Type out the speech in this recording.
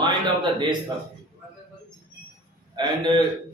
Mind of the Deshbhakt. And